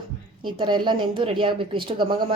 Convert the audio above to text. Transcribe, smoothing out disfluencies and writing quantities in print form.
ಈ ಥರ ಎಲ್ಲ ನೆಂದು ರೆಡಿ ಆಗಬೇಕು. ಇಷ್ಟು ಘಮ ಘಮ.